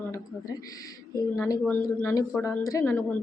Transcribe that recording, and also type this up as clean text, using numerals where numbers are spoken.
ಮಾಡೋಕ್ಕೋದ್ರೆ ಈಗ ನನಗೆ ಕೊಡು ಅಂದರೆ ನನಗೊಂದು.